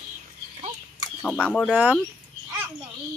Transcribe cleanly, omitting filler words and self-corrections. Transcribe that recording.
Một bạn bô đốm.